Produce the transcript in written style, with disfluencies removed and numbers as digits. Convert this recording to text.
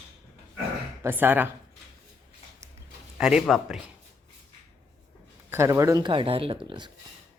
पसारा. अरे बापरे, खरवडून काढायला तुला.